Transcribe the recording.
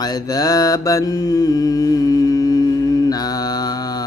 আযাবান নার।